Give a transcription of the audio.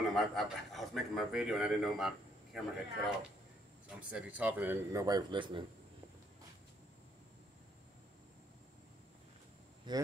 I was making my video and I didn't know my camera had cut off. So I'm sitting talking and nobody was listening. Yeah.